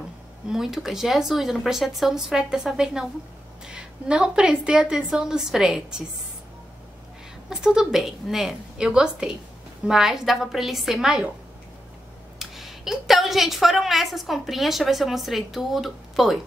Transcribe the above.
Muito caro. Jesus, eu não prestei atenção nos fretes dessa vez, não. Não prestei atenção nos fretes. Mas tudo bem, né? Eu gostei. Mas dava pra ele ser maior. Então, gente, foram essas comprinhas. Deixa eu ver se eu mostrei tudo. Foi.